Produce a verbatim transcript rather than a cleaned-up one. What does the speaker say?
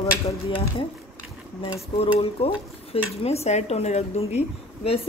Cover कर दिया है। मैं इसको रोल को फ्रिज में सेट होने रख दूंगी। वैसे।